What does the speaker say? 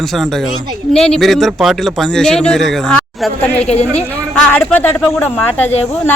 అంట కదా. నేను మీరు ఇద్దరు పార్టీలో పనిచేసారు మీరే కదా. ప్రభుత్వం మీదకి వెళ్ళింది. ఆ అడప దడప కూడా మాట చేయవు.